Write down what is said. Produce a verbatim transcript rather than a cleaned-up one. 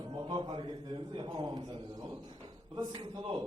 Motor hareketlerimizi yapamamamıza neden olur. Bu da sıkıntılı olur.